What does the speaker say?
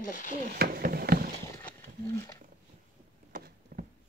Lagi.